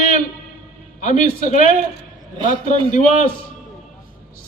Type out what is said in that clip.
आम्ही सगळे रात्रंदिवस.